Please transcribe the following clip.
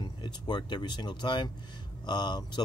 It's worked every single time. So.